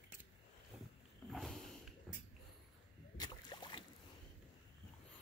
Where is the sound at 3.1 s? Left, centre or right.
Centre.